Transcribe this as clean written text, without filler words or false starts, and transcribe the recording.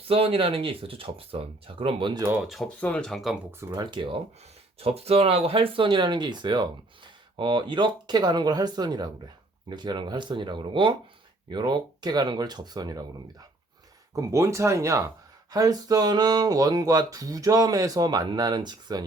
접선이라는 게 있었죠. 접선. 자, 그럼 먼저 접선을 잠깐 복습을 할게요. 접선하고 할선이라는 게 있어요. 이렇게 가는 걸 할선이라고 그래요. 이렇게 가는 걸 할선이라고 그러고, 이렇게 가는 걸 접선이라고 그럽니다. 그럼 뭔 차이냐? 할선은 원과 두 점에서 만나는 직선이.